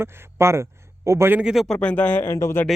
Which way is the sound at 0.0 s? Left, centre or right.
Right.